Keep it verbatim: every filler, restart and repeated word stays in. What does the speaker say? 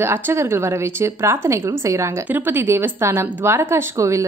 அர்ச்சகர்கள் வர வச்சு பிரார்த்தனைகளும் செய்யறாங்க. திருப்பதி தேவஸ்தானம், துவாரகாஷ் கோவில்.